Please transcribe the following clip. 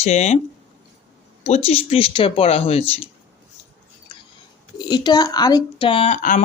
25 পৃষ্ঠায় পড়া হয়েছে। এটা আরেকটা।